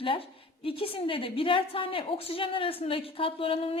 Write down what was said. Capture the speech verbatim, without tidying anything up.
İkisinde de birer tane oksijen arasındaki katlı oranı.